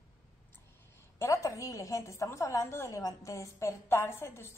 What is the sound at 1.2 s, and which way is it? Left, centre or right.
A woman's voice, left.